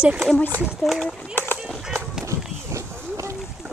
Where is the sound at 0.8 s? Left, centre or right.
Centre.